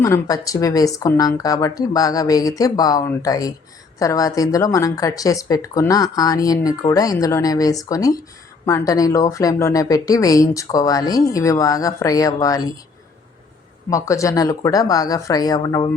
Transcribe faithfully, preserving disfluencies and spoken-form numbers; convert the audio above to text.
మనం పచ్చివి వేసుకున్నాం కాబట్టి బాగా వేగితే బాగుంటాయి. తర్వాత ఇందులో మనం కట్ చేసి పెట్టుకున్న ఆనియన్ని కూడా ఇందులోనే వేసుకొని మంటని లో ఫ్లేమ్లోనే పెట్టి వేయించుకోవాలి. ఇవి బాగా ఫ్రై అవ్వాలి. మొక్కజొన్నలు కూడా బాగా ఫ్రై అవ్వడం.